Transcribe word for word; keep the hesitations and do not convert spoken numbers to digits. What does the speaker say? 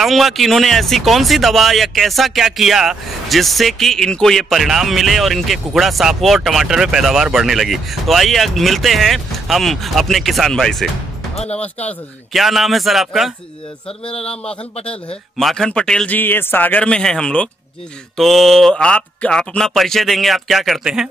बताऊंगा कि इन्होंने ऐसी कौन सी दवा या कैसा क्या किया जिससे कि इनको ये परिणाम मिले और इनके कुकड़ा साफ हुआ और टमाटर में पैदावार बढ़ने लगी। तो आइए अब मिलते हैं हम अपने किसान भाई से। हाँ नमस्कार सर जी। क्या नाम है सर आपका? सर मेरा नाम माखन पटेल है। माखन पटेल जी, ये सागर में हैं हम लोग। जी जी। तो आप आप अपना परिचय देंगे, आप क्या करते हैं?